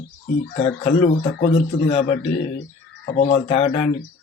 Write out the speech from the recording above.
ఈ కళ్ళు తక్కువ దొరుకుతుంది కాబట్టి పాపం వాళ్ళు తాగడానికి.